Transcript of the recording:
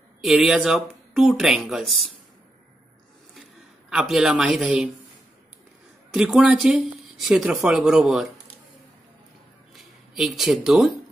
Areas of two triangles. आपल्याला माहीत आहे, त्रिकोणाचे क्षेत्रफळ बरोबर 1/2.